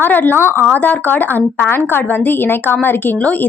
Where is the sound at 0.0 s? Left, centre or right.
Left.